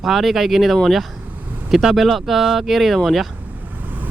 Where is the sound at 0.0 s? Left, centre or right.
Centre.